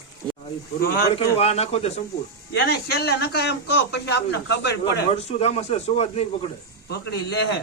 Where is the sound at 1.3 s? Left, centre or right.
Left.